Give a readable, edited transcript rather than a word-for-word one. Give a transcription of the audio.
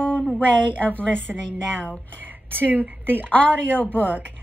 Way of listening now to the audiobook.